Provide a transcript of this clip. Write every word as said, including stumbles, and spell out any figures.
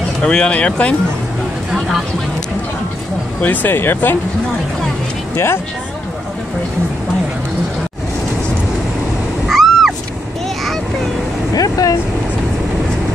Are we on an airplane? What do you say? Airplane? Yeah? Airplane. Airplane.